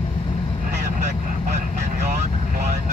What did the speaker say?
CSX Western Yard, line.